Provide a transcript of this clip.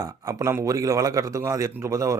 அப்போ நம்ம 1 கிலோ வலை கட்டுறதுக்கும் அது 800 ரூபாய் தான் வரும்.